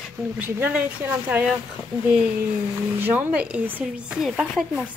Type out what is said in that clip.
Donc j'ai bien vérifié l'intérieur des jambes et celui-ci est parfaitement